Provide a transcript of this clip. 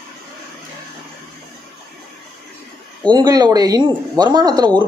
உங்களுடைய வருமானத்தில் ஒரு